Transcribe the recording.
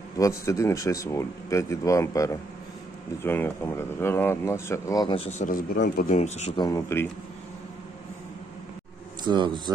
21,6 вольт, 5,2 ампера. Литионный аккумулятор. Ладно, сейчас разбираем, подивимося, що там внутри. Так,